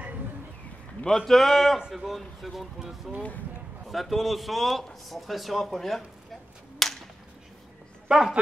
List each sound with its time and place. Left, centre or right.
1.0 s speech: centre
6.8 s whip: centre
8.1 s speech: centre